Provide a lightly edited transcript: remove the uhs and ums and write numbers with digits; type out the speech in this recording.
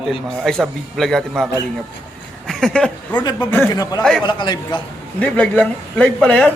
Ay sa big vlog natin mga kalingap. Bro, nagbablog ka na pala. Ay. Wala ka live ka. Hindi, vlog lang. Live pala yan.